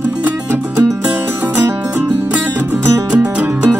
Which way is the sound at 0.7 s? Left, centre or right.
Right.